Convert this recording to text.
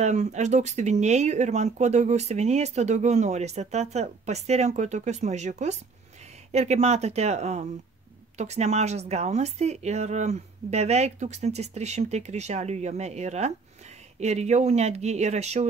Aš daug siuvinėju ir man kuo daugiau siuvinėjus, tuo daugiau norisi. Tad pasirenku tokius mažiukus. Ir kaip matote, toks nemažas gaunasi ir beveik 1300 kryželių jame yra. Ir jau netgi įrašiau.